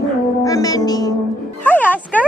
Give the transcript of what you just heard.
Or Mendy? Hi, Oscar.